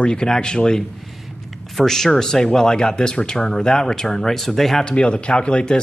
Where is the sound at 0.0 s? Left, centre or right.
Left; by 4.8 s centre.